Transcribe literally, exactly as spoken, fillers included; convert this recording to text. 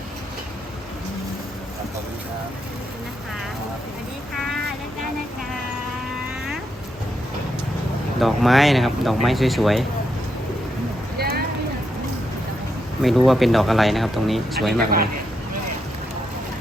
นะคะสวัสดีค่ะเลือกได้นะจ๊ะ ดอกไม้นะครับ ดอกไม้สวยๆ ไม่รู้ว่าเป็นดอกอะไรนะครับ ตรงนี้สวยมากเลย